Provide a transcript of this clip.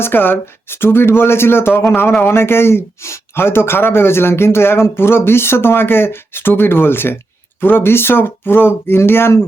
নমস্কার স্টুপিড বলেছিল, তখন আমরা অনেকেই হয়তো খারাপ ভেবেছিলাম, কিন্তু এখন পুরো বিশ্ব তোমাকে স্টুপিড বলছে। পুরো বিশ্ব, পুরো ইন্ডিয়ান।